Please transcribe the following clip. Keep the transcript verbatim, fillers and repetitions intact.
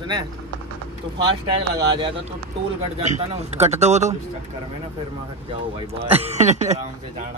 ना तो fast tag लगा दिया था तो टूल कट जाता ना उसमें। कटता वो तो। इस चक्कर में ना फिर मैं जाओ भाई बाहर आराम से जाना।